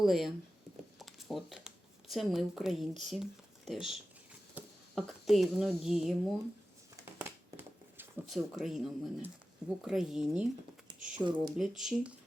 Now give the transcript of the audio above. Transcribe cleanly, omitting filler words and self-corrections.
Але от це ми, українці, теж активно діємо. Оце Україна в мене. В Україні, що роблячи.